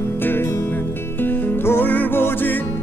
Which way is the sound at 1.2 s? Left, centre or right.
Left.